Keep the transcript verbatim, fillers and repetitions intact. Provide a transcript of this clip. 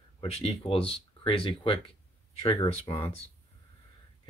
which equals crazy quick trigger response.